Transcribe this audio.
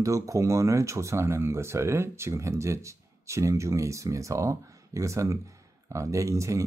공원을 조성하는 것을 지금 현재 진행 중에 있으면서 이것은 내 인생.